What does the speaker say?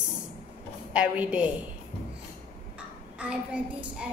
Every day. I practice.